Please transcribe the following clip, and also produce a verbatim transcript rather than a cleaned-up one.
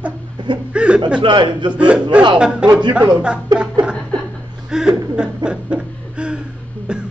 I try, it just does. Wow, no difference.